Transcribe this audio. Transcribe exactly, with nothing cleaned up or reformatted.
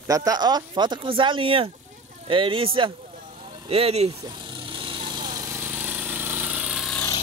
Já tá, ó, falta cruzar a linha. Erícia. Erícia.